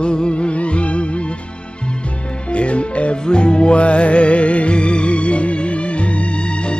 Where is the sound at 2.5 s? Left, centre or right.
Left.